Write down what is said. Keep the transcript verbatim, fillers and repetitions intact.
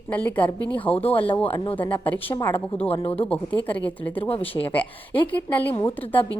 ನಲ್ಲಿ ಗರ್ಭಿಣಿ ಹೌದೋ ಅಲ್ಲವೋ ಅನ್ನೋದನ್ನ ಪರೀಕ್ಷೆ ಮಾಡಬಹುದು ಅನ್ನೋದು ಬಹುತೇಕರಿಗೆ ತಿಳಿದಿರುವ ವಿಷಯವೇ. ಈ ಕಿಟ್ನಲ್ಲಿ ಮೂತ್ರದ.